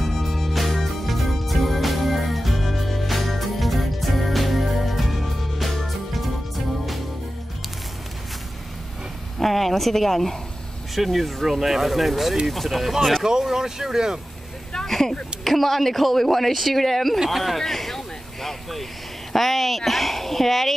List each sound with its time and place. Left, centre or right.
0.0 s music: centre
9.4 s a woman's voice: centre
13.2 s speech: centre
14.9 s a woman's voice: centre